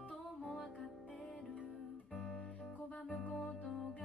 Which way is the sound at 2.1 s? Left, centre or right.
Left.